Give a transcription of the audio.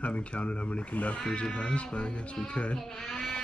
Haven't counted how many conductors it has, but I guess we could.